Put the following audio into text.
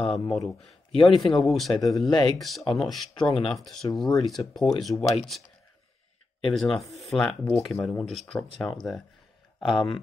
model. The only thing I will say, the legs are not strong enough to really support his weight if it's in a flat walking mode, and one just dropped out there.